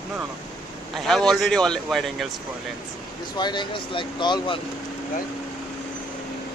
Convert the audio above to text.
No. I have already all wide angles for lens. This wide angle is like tall one, right?